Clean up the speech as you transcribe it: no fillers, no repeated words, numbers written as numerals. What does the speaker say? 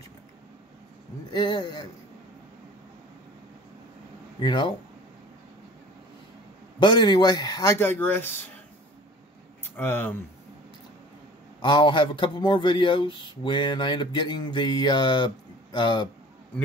You know? But anyway, I digress. I'll have a couple more videos when I end up getting the new